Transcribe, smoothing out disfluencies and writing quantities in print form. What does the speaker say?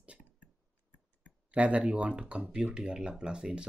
Rather you want to compute your Laplacian.